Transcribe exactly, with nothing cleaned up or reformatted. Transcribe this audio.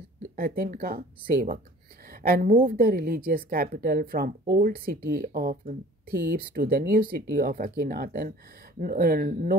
Aten का सेवक। And moved the religious capital from old city of Thebes to the new city of Akhenaten. No.